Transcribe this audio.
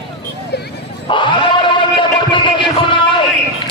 ఆరవ రౌండ్ పూర్తి చేసుకున్నాయి.